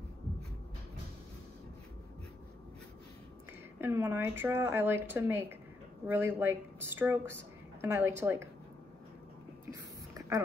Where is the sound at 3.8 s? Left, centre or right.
Centre.